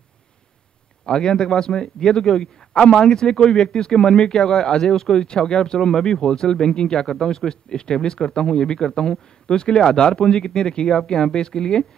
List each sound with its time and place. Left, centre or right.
1.0 s speech: centre